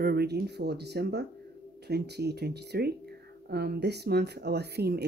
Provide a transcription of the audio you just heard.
Reading for December 2023. This month our theme